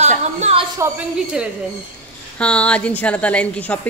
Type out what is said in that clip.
हम ना आज शॉपिंग भी चले जाएंगे। हाँ, आज इंशाअल्लाह ताला इनकी शॉपिंग।